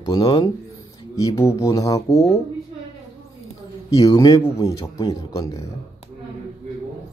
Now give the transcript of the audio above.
부분은 이 부분하고 이 음의 부분이 적분이 될 건데.